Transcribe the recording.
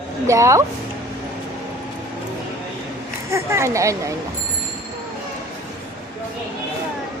দাও। না না না।